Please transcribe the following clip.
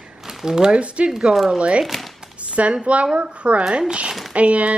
Roasted garlic, sunflower crunch, and